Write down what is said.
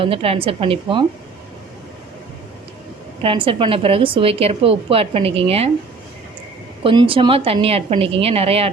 வந்து ட்ரான்ஸ்ஃபர் பண்ணிப்போம். ட்ரான்ஸ்ஃபர் பண்ண பிறகு சுவைக்கேற்ப உப்பு ஆட் பண்ணிக்கிங்க. கொஞ்சமாக தண்ணி ஆட் பண்ணிக்கிங்க, நிறையா ஆட்.